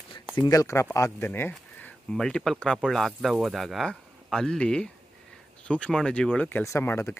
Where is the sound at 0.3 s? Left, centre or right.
Left.